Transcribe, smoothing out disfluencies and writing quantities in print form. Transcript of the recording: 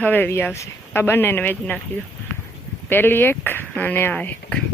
હવે વી આવશે. આ બંનેને વેચી નાખી દો, પેલી એક અને આ એક.